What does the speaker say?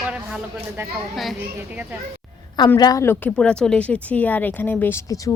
পরে ভালো করে দেখাবো মন্দিরে গিয়ে, ঠিক আছে? আমরা লক্ষ্মীপুরা চলে এসেছি আর এখানে বেশ কিছু।